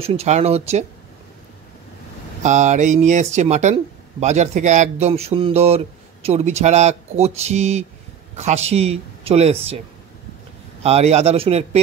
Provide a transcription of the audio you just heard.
রসুন ছাড়ানো হচ্ছে। আর এই নিয়ে এসছে মাটন বাজার থেকে, একদম সুন্দর চর্বি ছাড়া কচি খাসি চলে এসছে। আর এই আদা রসুনের।